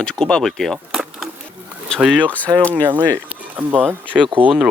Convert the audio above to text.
먼저 꼽아 볼게요. 전력 사용량을 한번 최고온으로.